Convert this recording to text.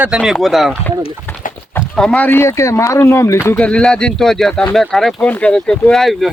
તમે ગોતા. અમારી એ કે મારું નામ લીધું કે લીલાજીને તો જ હતા. મેં ઘરે ફોન કર્યો કે કોઈ આવ્યું.